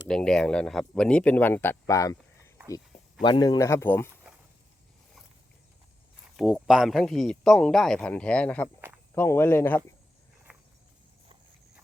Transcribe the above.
แดงๆแล้วนะครับ วันนี้เป็นวันตัดปาล์ม อีกวันหนึ่งนะครับผม ปลูกปาล์มทั้งทีต้องได้พันธุ์แท้นะครับท่องไว้เลยนะครับ